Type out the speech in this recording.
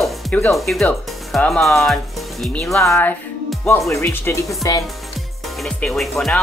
Here we go, here we go. Come on, give me life. Well, we reached 30%. Gonna stay away for now.